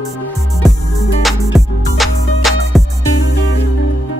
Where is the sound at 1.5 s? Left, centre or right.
Centre.